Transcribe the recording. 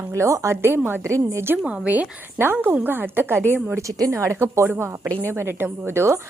அதே மாதிரி நிஜமாவே நாங்கள் உங்கள் அத்தை கதையை முடிச்சுட்டு நாடகம் போடுவோம் அப்படின்னு மிரட்டும் போது.